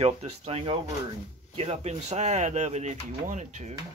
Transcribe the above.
Tilt this thing over and get up inside of it if you wanted to.